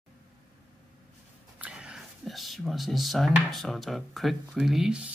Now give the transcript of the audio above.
Let's see what's inside. So the quick release.